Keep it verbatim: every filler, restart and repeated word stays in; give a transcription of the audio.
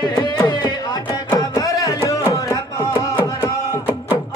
आट खबर ल्यो रे पावरा।